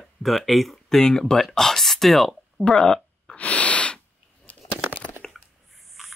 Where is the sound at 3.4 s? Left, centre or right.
Left.